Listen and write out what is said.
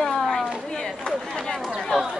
好。